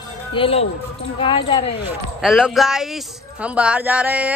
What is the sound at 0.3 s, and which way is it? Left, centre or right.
Speech, centre.